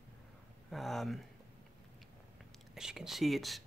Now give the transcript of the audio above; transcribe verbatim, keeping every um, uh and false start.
Um, as you can see, it's